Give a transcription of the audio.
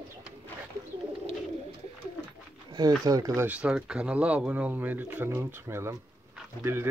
Evet arkadaşlar, kanala abone olmayı lütfen unutmayalım.